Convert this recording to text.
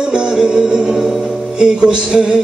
많은 이곳에.